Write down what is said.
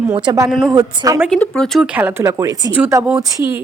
মোচা বানানো হচ্ছে। আমরা কিন্তু প্রচুর খেলাধুলা করেছি, জুতা বলছি।